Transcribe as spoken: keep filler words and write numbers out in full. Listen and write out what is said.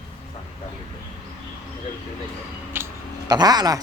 สั่งจานเหล็กเลย ไม่ได้ไปซื้อเหล็กเลย กระทะล่ะ